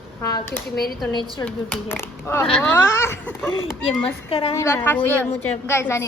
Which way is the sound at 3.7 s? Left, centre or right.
Centre.